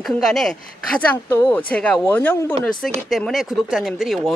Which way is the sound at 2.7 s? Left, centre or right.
Centre.